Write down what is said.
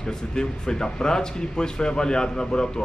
Você tem um que foi da prática e depois foi avaliado no laboratório.